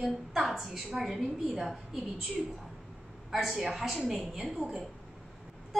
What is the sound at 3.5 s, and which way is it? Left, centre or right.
Speech, centre.